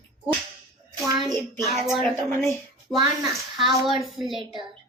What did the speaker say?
এই পেঁয়াজ কাটা মানে 1 hours later.